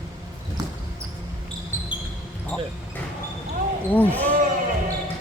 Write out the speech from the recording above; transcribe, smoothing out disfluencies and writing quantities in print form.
아. 오우.